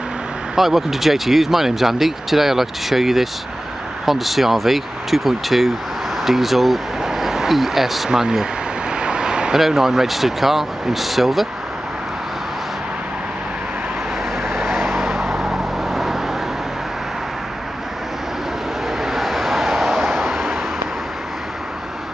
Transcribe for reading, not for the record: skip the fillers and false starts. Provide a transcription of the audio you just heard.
Hi, welcome to JT Used. My name's Andy. Today I'd like to show you this Honda CR-V 2.2 diesel ES manual. An 09 registered car in silver.